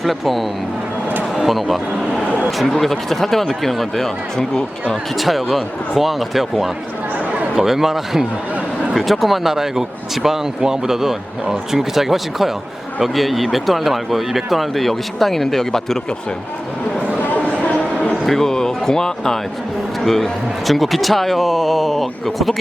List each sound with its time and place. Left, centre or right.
0.0 s speech: centre
5.1 s speech: centre
17.2 s chatter: left
18.3 s speech: centre